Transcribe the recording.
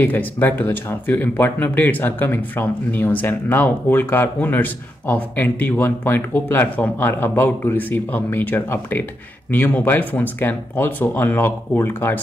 Hey guys, back to the channel. Few important updates are coming from Neozen. Now, old car owners of NT 1.0 platform are about to receive a major update. Neo mobile phones can also unlock old cars.